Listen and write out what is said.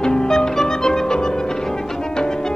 (no speech)